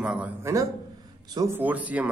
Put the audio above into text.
गयो, हैन? So 4 cm।